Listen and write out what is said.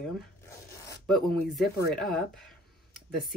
But when we zipper it up, the